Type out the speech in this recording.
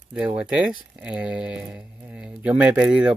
DVTs. Yo me he pedido